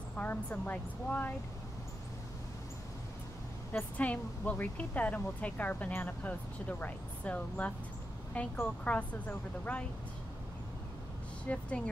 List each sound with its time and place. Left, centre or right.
0.2 s speech: centre
3.7 s a woman's voice: centre
11.4 s a woman's voice: centre